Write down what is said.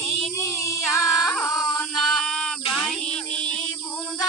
बहिनिया होना बहिनी बूंदा।